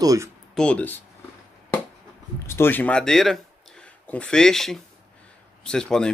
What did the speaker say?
Estojo, todas. Estojo de madeira, com feixe, vocês podem